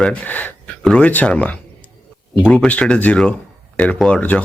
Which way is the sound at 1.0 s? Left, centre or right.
Left.